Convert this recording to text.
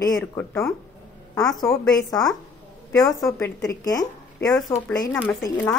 இருக்கட்டும். நான் சோப் பேஸாக பியூர் சோப் எடுத்திருக்கேன். பியூர் சோப்லேயும் நம்ம செய்யலாம்.